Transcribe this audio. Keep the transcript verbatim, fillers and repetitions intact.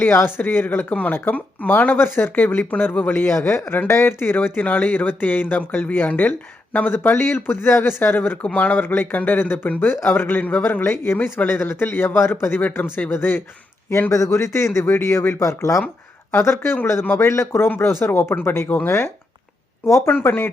ஆசிரியர்களுக்கும் வணக்கம். மாணவர் சேர்க்கை விழிப்புணர்வு வழியாக ரெண்டாயிரத்தி இருபத்தி நாலு இருபத்தி ஐந்தாம் கல்வியாண்டில் நமது பள்ளியில் புதிதாக சேரவிருக்கும் மாணவர்களை கண்டறிந்த பின்பு அவர்களின் விவரங்களை எமிஸ் வலைதளத்தில் எவ்வாறு பதிவேற்றம் செய்வது என்பது குறித்து இந்த வீடியோவில் பார்க்கலாம். அதற்கு உங்களது மொபைலில் chrome browser open பண்ணிக்கோங்க. ஓப்பன் பண்ணிட்டு.